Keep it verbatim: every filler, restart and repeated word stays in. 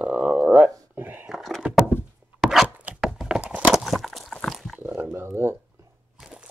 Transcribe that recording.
All right. Sorry about that.